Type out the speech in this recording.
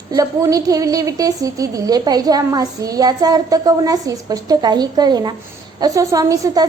लपवून ठेवली विटेसी ती दिले पाहिजे आम्हासी. याचा अर्थ कवनासी स्पष्ट काही कळेना. असो स्वामी सुता.